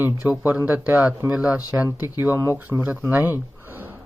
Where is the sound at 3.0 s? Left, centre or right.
Right.